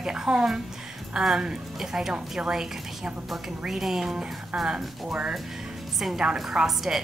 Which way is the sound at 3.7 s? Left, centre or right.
Centre.